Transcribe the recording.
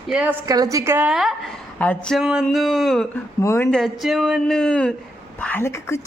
Yes കളച്ചിക്ക, അച്ഛൻ വന്നു, മോന്റെ അച്ഛൻ വന്നു. പാലൊക്കെ.